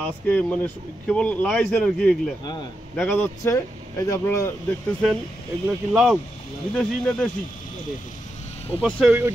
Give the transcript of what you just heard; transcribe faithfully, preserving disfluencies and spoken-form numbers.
আজকে মানে কেবল লাগাইছেন আর কি এগুলা। হ্যাঁ। দেখা যাচ্ছে এই যে আপনারা দেখতেছেন, এগুলা কি লাউ? বিদেশি না দেশি? ওপাশে।